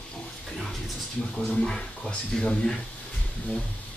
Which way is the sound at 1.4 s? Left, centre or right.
Centre.